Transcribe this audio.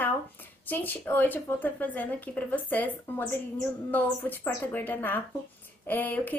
Gente, hoje eu vou estar fazendo aqui pra vocês um modelinho novo de porta-guardanapo. Eu queria